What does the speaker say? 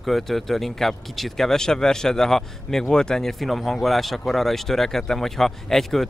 Költőtől inkább kicsit kevesebb verset, de ha még volt ennyi finom hangolás, akkor arra is törekedtem, hogy ha egy költő